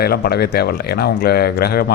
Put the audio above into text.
எல்லாம் படவே தேவையில்லை. ஏன்னா உங்களை கிரக